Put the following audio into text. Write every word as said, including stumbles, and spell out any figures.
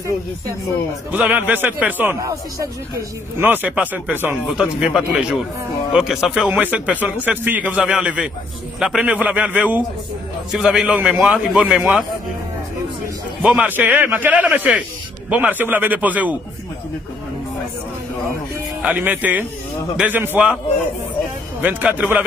Vous avez enlevé sept personnes. Aussi chaque jour que j'y vais. Non, c'est pas sept personnes. Toi, tu ne viens pas tous les jours. Ok, ça fait au moins sept personnes, sept filles que vous avez enlevées. La première, vous l'avez enlevée où? Si vous avez une longue mémoire, une bonne mémoire. Bon marché. Hé, hey, mais quel est le monsieur? Bon marché, vous l'avez déposé où? À Limete. Deuxième fois, vingt-quatre, vous l'avez.